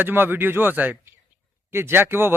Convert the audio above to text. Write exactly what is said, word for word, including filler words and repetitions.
બાજુમાં વિડીયો જુઓ સાહેબ, કે જ્યાં કેવો.